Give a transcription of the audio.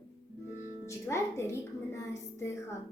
І четвертий рік минає стиха.